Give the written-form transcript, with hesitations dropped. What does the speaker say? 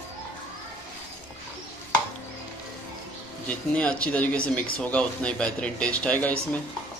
जितनी अच्छी तरीके से मिक्स होगा उतना ही बेहतरीन टेस्ट आएगा इसमें।